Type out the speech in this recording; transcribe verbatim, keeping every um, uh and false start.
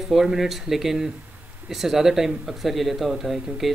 Four minutes, लेकिन इससे ज़्यादा टाइम अक्सर ये लेता होता है क्योंकि।